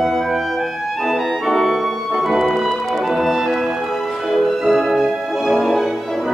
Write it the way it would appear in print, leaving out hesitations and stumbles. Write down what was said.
(no speech)